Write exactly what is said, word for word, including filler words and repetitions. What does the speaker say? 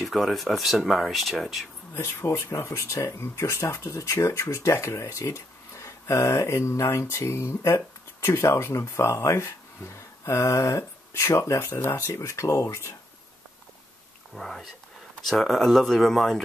You've got of, of Saint Mary's Church. This photograph was taken just after the church was decorated uh, in nineteen, uh, two thousand and five. Mm. Uh, shortly after that it was closed. Right. So a, a lovely reminder.